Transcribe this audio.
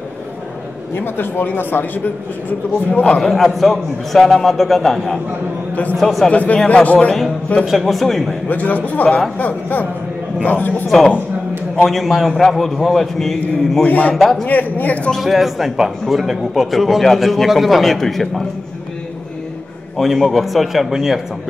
Nie ma też woli na sali, żeby to było filmowane. A co sala ma do gadania? Co sala nie ma woli, to przegłosujmy. Będzie zaraz głosowane. Tak? Tak. No. Co? Oni mają prawo odwołać mi mój mandat? Nie, nie chcą, żeby... Przestań pan, kurde, głupoty opowiadać, nie kompromituj się pan. Oni mogą chceć albo nie chcą.